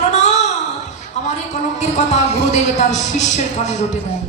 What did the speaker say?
আমার এই কলঙ্কের কথা গুরুদেব তার শিষ্যের কানে রটে দেয়।